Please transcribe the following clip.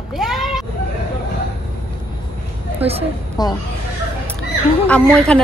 হয়েছে? হ্যাঁ। আম্মু এখানে।